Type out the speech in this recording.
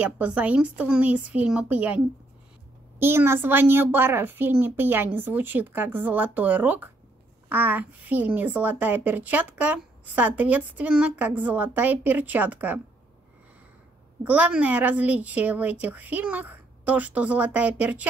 Позаимствованные из фильма «Пьянь». И название бара в фильме «Пьянь» звучит как «Золотой рог», а в фильме «Золотая перчатка» соответственно как «Золотая перчатка». Главное различие в этих фильмах то, что «Золотая перчатка»